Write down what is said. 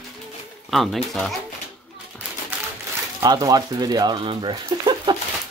I don't think so. I'll have to watch the video. I don't remember.